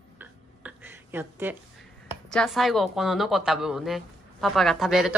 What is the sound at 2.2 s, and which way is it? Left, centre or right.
A woman's voice, centre.